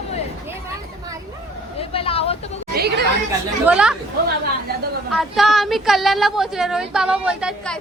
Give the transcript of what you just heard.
बोला. आता आम्ही कल्याणला पोहोचले. रोहित बाबा बोलतात काय.